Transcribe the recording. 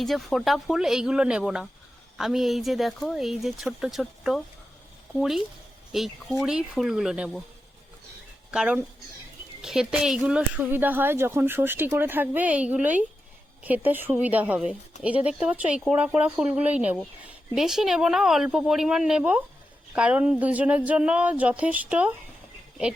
এই যে ফোটা ফুল, এইগুলো নেব না আমি। এই যে দেখো, এই যে ছোট্ট ছোট্ট কুঁড়ি, এই কুঁড়ি ফুলগুলো নেব, কারণ খেতে এইগুলো সুবিধা হয়। যখন ষষ্ঠী করে থাকবে এইগুলোই খেতে সুবিধা হবে। এই যে দেখতে পাচ্ছ, এই কোড়া কোড়া ফুলগুলোই নেব, বেশি নেব না, অল্প পরিমাণ নেব, কারণ দুজনের জন্য যথেষ্ট।